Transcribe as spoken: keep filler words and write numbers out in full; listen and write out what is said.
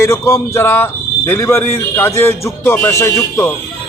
এরকম যারা ডেলিভারির কাজে যুক্ত, পেশায় যুক্ত।